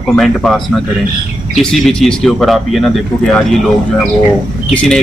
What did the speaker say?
Comment pass ना करें किसी भी चीज़ के ऊपर। आप ये ना देखो कि यार ये लोग जो है वो किसी ने।